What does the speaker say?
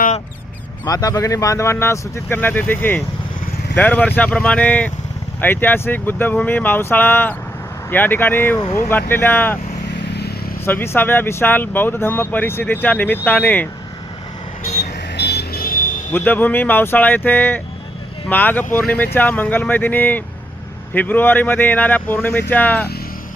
माता भगिनी बांधवांना सूचित करण्यात येते की दरवर्षाप्रमाणे ऐतिहासिक बुद्धभूमी मावसाळा या ठिकाणी होऊ घातलेल्या 26व्या विशाल बौद्ध धम्म परिषदेच्या निमित्ताने बुद्धभूमी मावसाळा येथे माघ पौर्णिमेच्या मंगलमय दिनी फेब्रुवारीमध्ये येणाऱ्या पौर्णिमेच्या.